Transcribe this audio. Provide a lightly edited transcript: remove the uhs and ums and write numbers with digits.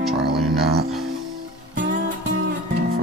Trilene knot.